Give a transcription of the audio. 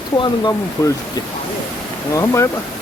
토하는 거 한번 보여줄게. 어, 한번 해봐.